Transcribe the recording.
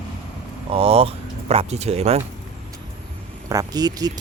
อ๋อ ปรับเฉยๆมั้ง ปรับกรีดกรีด